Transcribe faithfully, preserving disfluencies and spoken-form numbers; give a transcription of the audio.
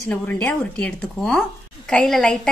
சின்ன உருண்டையாக உருட்டி எடுத்துக்குவோம். கையில் லைட்டாக.